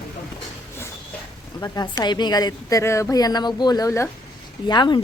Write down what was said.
बघा, साहेब निघाले तर भैयांना मग बोलवलं, या.